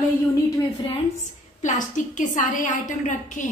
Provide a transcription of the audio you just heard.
Unit में friends plastic के सारे आइटम रखे।